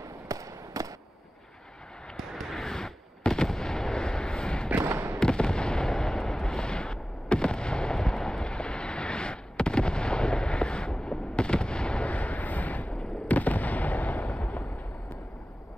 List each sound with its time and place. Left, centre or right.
0.3 s fireworks: right
2.1 s fireworks: centre
4.8 s fireworks: right
5.2 s fireworks: centre